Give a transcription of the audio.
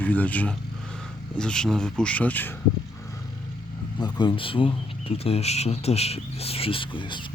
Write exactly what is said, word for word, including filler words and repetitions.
Widać, że zaczyna wypuszczać na końcu. Tutaj jeszcze też jest wszystko jest.